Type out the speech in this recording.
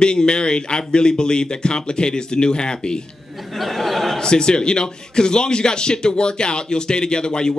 Being married, I really believe that complicated is the new happy. Sincerely, you know, because as long as you got shit to work out, you'll stay together while you